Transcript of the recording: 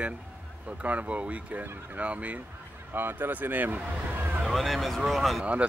For Carnival weekend, you know what I mean? Tell us your name. My name is Rohan. I